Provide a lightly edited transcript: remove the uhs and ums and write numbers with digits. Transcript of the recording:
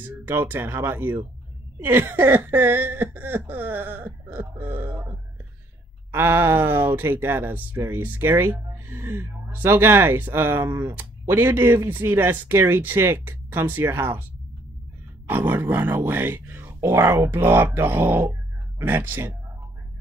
Goten, how about you? I'll take that as very scary. So guys, what do you do if you see that scary chick comes to your house? I would run away, or I will blow up the whole mansion.